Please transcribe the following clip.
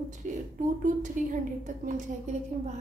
200 to 300 तक मिल जाएगी, लेकिन बाहर।